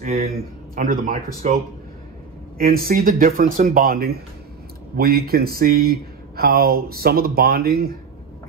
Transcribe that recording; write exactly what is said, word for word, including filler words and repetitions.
In under the microscope and see the difference in bonding. We can see how some of the bonding